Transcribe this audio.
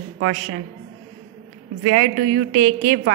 Question. Where do you take a